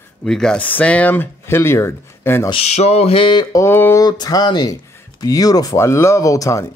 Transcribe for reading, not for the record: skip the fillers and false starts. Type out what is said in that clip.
We got Sam Hilliard and a Shohei Ohtani. Beautiful. I love Ohtani.